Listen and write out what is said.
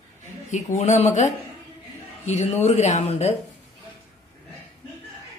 ഈ കൂണ് നമുക്ക് 200 ഗ്രാമുണ്ട്.